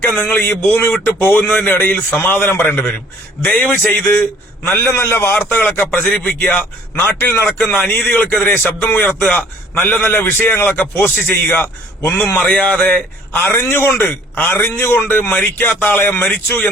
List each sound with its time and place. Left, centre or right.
0.3 s speech: left
0.5 s a man's voice: left
4.8 s a man's voice: left
5.9 s a man's voice: left
7.7 s a man's voice: left
12.4 s speech: centre
13.3 s a man's voice: left